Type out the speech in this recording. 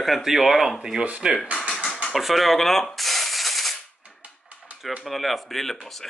Jag kan inte göra någonting just nu. Håll för ögonen. Tur att man har läsbriller på sig.